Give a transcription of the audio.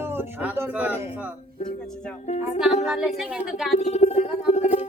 সুন্দর করে। ঠিক আছে, যাও। কামলা লেছে কিন্তু গাড়ি।